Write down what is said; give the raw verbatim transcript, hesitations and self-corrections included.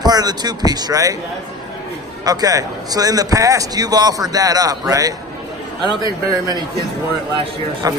Part of the two-piece, right? Yeah, Okay, so in the past, you've offered that up, right? I don't think very many kids wore it last year. So.